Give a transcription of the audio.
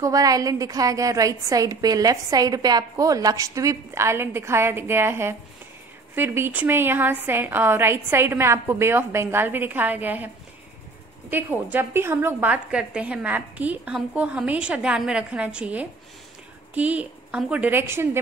Nicobar island दिखाया गया है राइट साइड पे, लेफ्ट साइड पे आपको लक्षद्वीप आइलैंड दिखाया गया है। फिर बीच में यहाँ से राइट साइड में आपको बे ऑफ बंगाल भी दिखाया गया है। देखो, जब भी हम लोग बात करते हैं मैप की, हमको हमेशा ध्यान में रखना चाहिए कि हमको डायरेक्शन।